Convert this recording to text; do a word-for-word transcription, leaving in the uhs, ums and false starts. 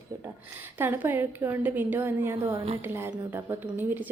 കേട്ടോ. തണുപ്പായതുകൊണ്ട് വിൻഡോ ഒന്നും ഞാൻ തുറന്നിട്ടില്ലായിരുന്നു കേട്ടോ. അപ്പോൾ തുണി വിരിച്ച്.